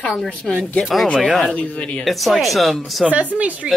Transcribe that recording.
Congressman, get Rachel out of these videos. It's like some Sesame Street.